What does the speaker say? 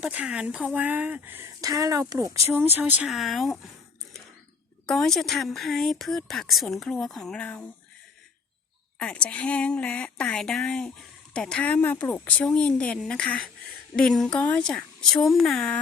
ประทานเพราะว่าถ้าเราปลูกช่วงเช้าๆ ก็จะทำให้พืชผักสวนครัวของเรา อาจจะแห้งและตายได้ แต่ถ้ามาปลูกช่วงเย็นๆนะคะ ดินก็จะชุ่มน้